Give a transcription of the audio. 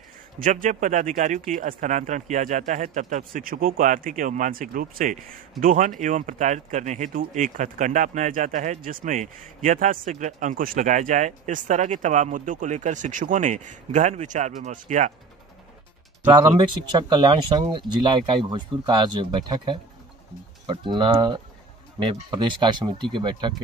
जब जब पदाधिकारियों की स्थानांतरण किया जाता है तब तब शिक्षकों को आर्थिक एवं मानसिक रूप से दोहन एवं प्रताड़ित करने हेतु एक हथकंडा अपनाया जाता है, जिसमें यथाशीघ्र अंकुश लगाया जाए। इस तरह के तमाम मुद्दों को लेकर शिक्षकों ने गहन विचार विमर्श किया। प्रारंभिक शिक्षक कल्याण संघ जिला इकाई भोजपुर का आज बैठक है। पटना में प्रदेश कार्य समिति की बैठक।